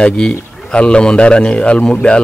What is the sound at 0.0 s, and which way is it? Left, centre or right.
A man's voice, centre.